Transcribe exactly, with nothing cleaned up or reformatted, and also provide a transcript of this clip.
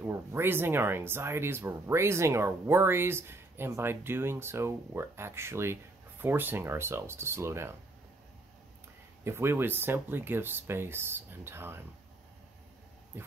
We're raising our anxieties, we're raising our worries, and by doing so, we're actually forcing ourselves to slow down. If we would simply give space and time, if